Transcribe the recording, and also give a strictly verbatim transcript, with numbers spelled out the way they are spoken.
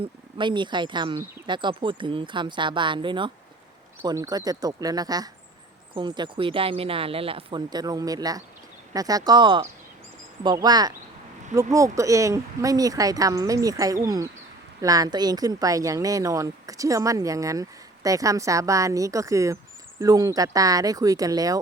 ไม่มีใครทำแล้วก็พูดถึงคำสาบานด้วยเนาะ ฝนก็จะตกแล้วนะคะ คงจะคุยได้ไม่นานแล้วล่ะ ฝนจะลงเม็ดแล้ว นะคะ ก็ บอกว่า ลูกๆตัวเองไม่มีใครทำไม่มีใครอุ้ม หลานตัวเองขึ้นไปอย่างแน่นอน เชื่อมั่นอย่างนั้น แต่คำสาบานนี้ก็คือ ลุงกับตาได้คุยกันแล้ว